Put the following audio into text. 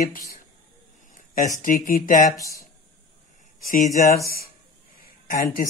Sticky taps, scissors, anti.